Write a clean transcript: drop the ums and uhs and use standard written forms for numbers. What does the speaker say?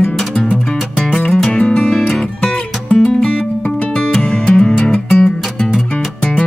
(no speech)